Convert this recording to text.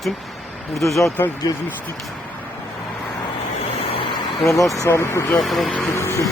Burada zaten gezmiştik. Buralar sağlık ocağı falan.